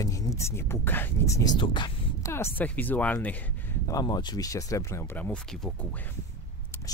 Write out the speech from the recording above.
Nic nie puka, nic nie stuka. A z cech wizualnych no mamy oczywiście srebrne obramówki wokół.